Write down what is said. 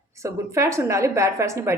So good fats ఉండాలి, bad ఫ్యాట్స్ని బయట.